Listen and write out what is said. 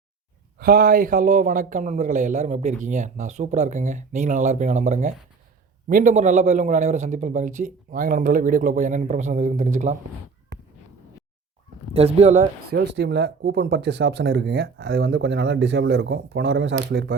Hi, hello, வணக்கம் நண்பர்களே, எல்லாரும் எப்படி இருக்கீங்க? நான் சூப்பராக இருக்கேங்க. நீங்களும் நல்லா இருப்பீங்க நம்புறேங்க. மீண்டும் ஒரு நல்ல பதில் உங்கள் அனைவரும் சந்திப்பில் மகிழ்ச்சி. வாங்க நண்பர்களே, வீடியோக்குள்ளே போய் என்ன இன்ஃபர்மேஷன் இருக்குன்னு தெரிஞ்சுக்கலாம். எஸ்பிஓவில் சேல்ஸ் டீமில் coupon purchase option இருக்குங்க. அது வந்து கொஞ்சம் நாளாக டிசேபிள் இருக்கும். போன வாரமே சார் சொல்லியிருப்பார்.